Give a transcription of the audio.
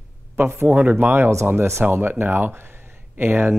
About 400 miles on this helmet now, and